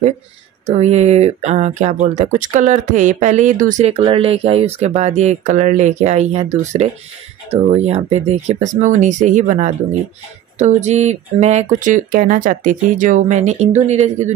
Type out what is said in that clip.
पे। तो ये क्या बोलते हैं, कुछ कलर थे ये, पहले ये दूसरे कलर लेके आई, उसके बाद ये कलर लेके आई हैं दूसरे। तो यहाँ पे देखिए, बस मैं उन्हीं से ही बना दूँगी। तो जी मैं कुछ कहना चाहती थी, जो मैंने इंदु नीरज की।